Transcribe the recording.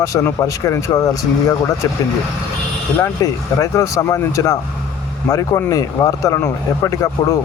సమస్యను పరిష్కరించుకోవాల్సిందిగా కూడా చెప్పింది. ఇలాంటి రైతులకు సంబంధించిన మరికొన్ని వార్తలను ఎప్పటికప్పుడు.